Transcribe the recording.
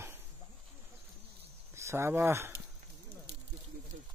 Saba.